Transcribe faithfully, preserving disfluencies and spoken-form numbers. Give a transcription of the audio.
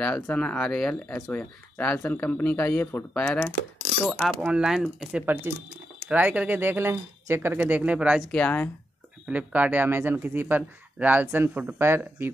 Ralson R A L S O N, Ralson company का ये footwear है। तो आप ऑनलाइन इसे परचेज ट्राई करके देख लें, चेक करके देख लें प्राइस क्या है फ्लिपकार्ट या अमेज़न किसी पर। राल्सन फुटवेयर।